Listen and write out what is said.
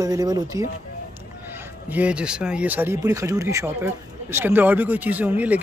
Available होती है। ये जिस तरह ये सारी पूरी खजूर की शॉप है, इसके अंदर और भी कोई चीज़ें होंगी लेकिन।